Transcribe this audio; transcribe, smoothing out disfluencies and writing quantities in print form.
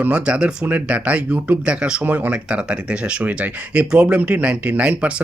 জন্য যাদের ফোনের ডাটা ইউটিউব দেখার সময় অনেক তাড়াতাড়িতে শেষ হয়ে যায়। এই প্রবলেমটি 99%